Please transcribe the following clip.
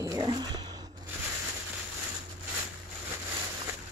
Yeah.